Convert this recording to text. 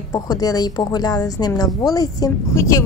Походили і погуляли з ним на вулиці. Хотів.